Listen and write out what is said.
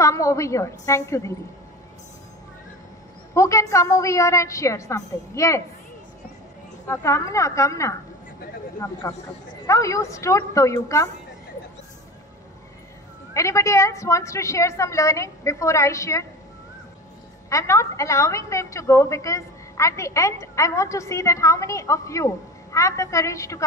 Come over here. Thank you, Didi. Who can come over here and share something? Yes. Come na, come na. Come, come, come. Now you stood, though you come. Anybody else wants to share some learning before I share? I'm not allowing them to go because at the end I want to see that how many of you have the courage to come.